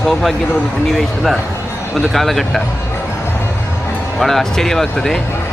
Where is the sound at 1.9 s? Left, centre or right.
Centre.